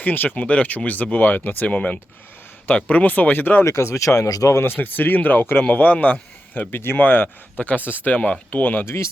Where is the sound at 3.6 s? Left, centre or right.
Left.